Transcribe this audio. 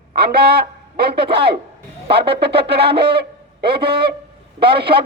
আমরা বলতে চাই, পার্বত্য চট্টগ্রামে এই যে দর্শক।